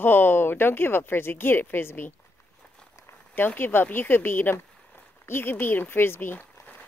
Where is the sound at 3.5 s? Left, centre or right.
Left.